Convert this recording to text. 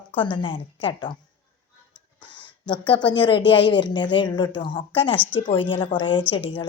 ഒക്കെ ഒന്ന് നനക്കട്ടോ. ഇതൊക്കെ ഇപ്പം ഇനി റെഡിയായി വരുന്നതേ ഉള്ളൂ കേട്ടോ. ഒക്കെ നശിച്ചു പോയിനിയല്ലോ കുറേ ചെടികൾ.